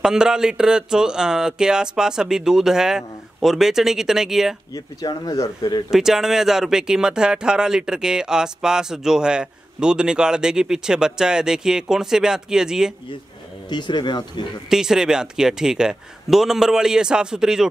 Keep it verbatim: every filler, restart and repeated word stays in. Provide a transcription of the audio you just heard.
पंद्रह लीटर के आसपास अभी दूध है। और बेचनी कितने की है? ये पिचानवे हजार रुपये रेट। पिचानवे हजार रुपये कीमत है। अठारह लीटर के आसपास जो है दूध निकाल देगी। पीछे बच्चा है, देखिए कौन से ब्यांत की है जी ये? ये तीसरे ब्यांत की है। तीसरे ब्यांत की है, ठीक है। दो नंबर वाली ये साफ सुथरी जो।